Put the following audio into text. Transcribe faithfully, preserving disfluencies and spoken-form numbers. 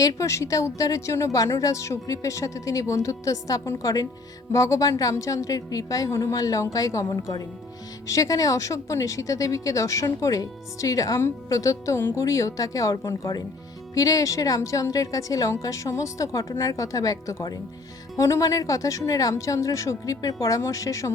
এরপর সীতা উদ্ধারের জন্য বানররাজ সুগ্রীবের সাথে তিনি বন্ধুত্ব স্থাপন করেন। ভগবান রামচন্দ্রের কৃপায় হনুমান লঙ্কায় গমন করেন। সেখানে অশোকবনে সীতাদেবীকে দর্শন করে শ্রীরাম প্রদত্ত অঙ্গুরীয় তাকে অর্পণ করেন। ফিরে এসে রামচন্দ্রের কাছে লঙ্কার সমস্ত ঘটনার কথা ব্যক্ত করেন। হনুমানের কথা শুনে রামচন্দ্র সুগ্রীবের পরামর্শে।